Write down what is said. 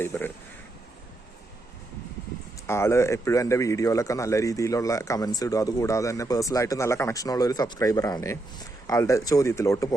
ആള് എപ്പോഴും എന്റെ വീഡിയോയിലൊക്കെ നല്ല രീതിയിലുള്ള കമൻസ് ഇടും. അതുകൂടാതെ തന്നെ പേഴ്സണലായിട്ട് നല്ല കണക്ഷനുള്ള ഒരു സബ്സ്ക്രൈബറാണ്. ആളുടെ ചോദ്യത്തിലോട്ട് പോകാം.